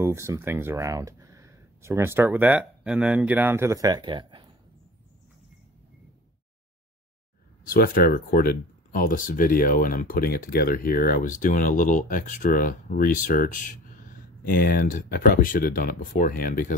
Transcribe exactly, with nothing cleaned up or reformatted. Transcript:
Move some things around. So we're gonna start with that and then get on to the Fatcat. So after I recorded all this video and I'm putting it together here, I was doing a little extra research, and I probably should have done it beforehand because